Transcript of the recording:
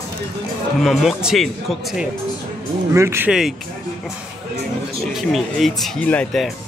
My mocktail, cocktail, milkshake. Making me 18 like that.